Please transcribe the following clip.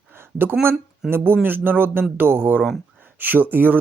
Документ не був міжнародним договором, що